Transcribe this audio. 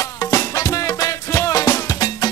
My main man Corey.